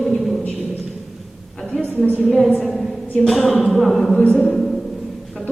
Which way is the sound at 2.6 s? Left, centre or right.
Centre.